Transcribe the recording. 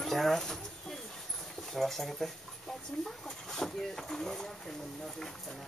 じゃあ、飛ばしてあげて。